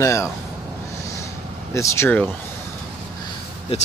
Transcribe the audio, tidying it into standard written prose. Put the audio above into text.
Now, it's true. It's